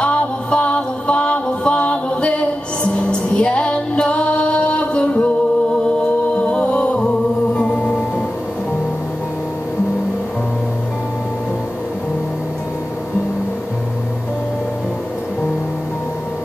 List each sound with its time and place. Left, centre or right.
0.0 s music: centre
6.3 s a sound: left
7.5 s music: centre